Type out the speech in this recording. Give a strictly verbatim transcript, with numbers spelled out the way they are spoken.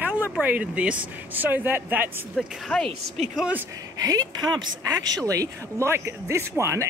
Calibrated this so that that's the case, because heat pumps actually, like this one.